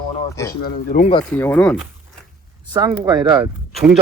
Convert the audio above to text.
보시면 이런 같은 경우는 쌍구가 아니라 종자.